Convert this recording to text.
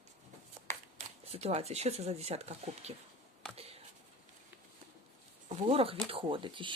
Ситуація. Що це за десятка кубків? Ворог відходить.